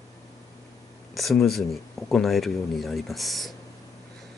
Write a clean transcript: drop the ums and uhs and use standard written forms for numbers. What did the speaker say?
スムーズに行えるようになります。